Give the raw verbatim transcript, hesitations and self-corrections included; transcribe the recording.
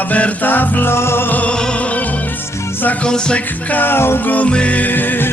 Berta w los, za kąsek kałgumy.